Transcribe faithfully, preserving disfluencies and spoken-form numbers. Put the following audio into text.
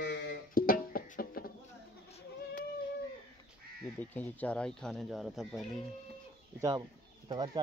ये देखें, ये चारा ही खाने जा रहा था पहले ही।